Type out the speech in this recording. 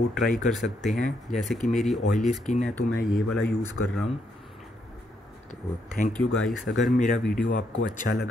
वो ट्राई कर सकते हैं। जैसे कि मेरी ऑयली स्किन है तो मैं ये वाला यूज़ कर रहा हूँ। तो thank you guys, अगर मेरा वीडियो आपको अच्छा लगा।